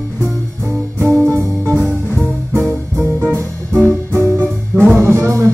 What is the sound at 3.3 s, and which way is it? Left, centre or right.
Music, right.